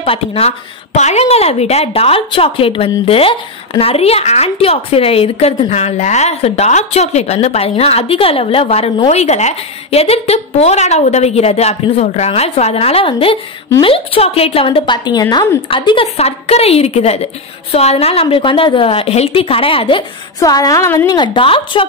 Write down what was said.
பார்த்தீங்கன்னா பழங்களை விட டார்க் சாக்லேட் வந்து நிறைய ஆன்டி ஆக்சிடென்ட் இருக்கிறதுனால so dark chocolate வந்து பார்த்தீங்கன்னா அதிக அளவில் வர நோய்களை எதிர்த்து போராட உதவுகிறது அப்படின்னு சொல்கிறாங்க. ஸோ அதனால வந்து மில்க் சாக்லேட்ல வந்து பார்த்தீங்கன்னா அதிக சர்க்கரை இருக்கிறது. ஸோ அதனால நம்மளுக்கு வந்து அது ஹெல்த்தி கிடையாது. ஸோ அதனால வந்து நீங்கள் டார்க் சாக்லேட்